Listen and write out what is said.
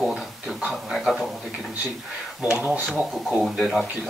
幸だっていう考え方もできるし、ものすごく幸運でラッキーだ。